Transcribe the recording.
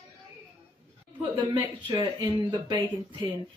Put the mixture in the baking tin.